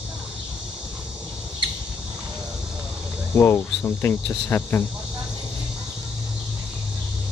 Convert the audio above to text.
Whoa, something just happened.